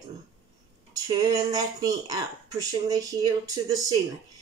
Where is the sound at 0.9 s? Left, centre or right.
Centre.